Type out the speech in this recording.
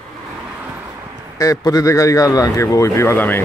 E potete caricarla anche voi privatamente.